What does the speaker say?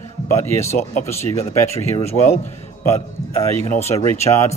But yes, obviously you've got the battery here as well, but you can also recharge.